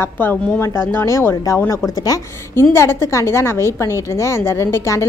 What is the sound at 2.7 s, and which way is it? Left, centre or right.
A woman's voice, left.